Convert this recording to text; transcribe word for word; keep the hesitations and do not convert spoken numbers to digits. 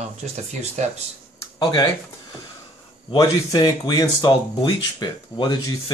Just a few steps. Okay. What do you think? We installed BleachBit. What did you think?